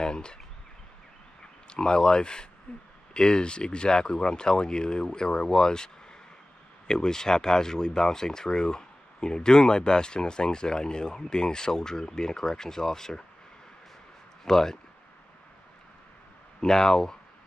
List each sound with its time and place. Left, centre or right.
0.0 s speech: left
1.7 s speech: left
6.9 s speech: centre
14.4 s speech: centre
16.6 s speech: centre